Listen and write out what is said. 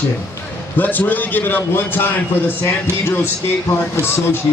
Let's really give it up one time for the San Pedro Skatepark Association.